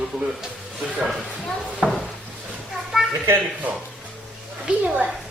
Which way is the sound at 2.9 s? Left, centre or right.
Centre.